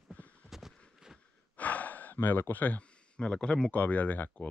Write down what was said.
Melkoisen mukavia tehdä, kun on.